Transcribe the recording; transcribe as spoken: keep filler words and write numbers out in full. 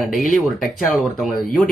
Daily ஒரு tech channel ஒருத்தவங்க YouTube.